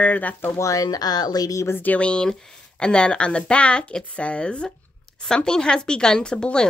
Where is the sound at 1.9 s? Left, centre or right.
Left.